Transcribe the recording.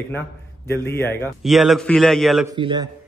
देखना, जल्दी ही आएगा। ये अलग फील है, ये अलग फील है।